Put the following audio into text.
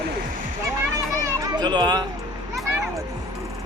ચલો, આ.